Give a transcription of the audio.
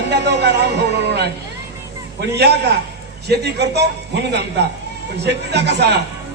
धंद्यात का राम ठेवलेलो नाही, पण या का शेती करतो म्हणून जमता. पण शेतीचा कसा?